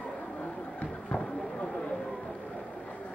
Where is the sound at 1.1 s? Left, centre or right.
Left.